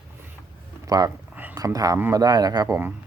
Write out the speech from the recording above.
ฝากคำถามมาได้นะครับผม